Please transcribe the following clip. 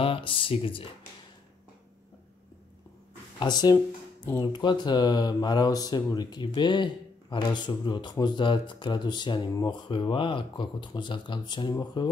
სიგრძე. ასე ვთქვათ, მარაოსებური კიბე, მარაოსებური 90 გრადუსიანი მოხვევა, აქ გვაქვს 90 გრადუსიანი მოხვევა.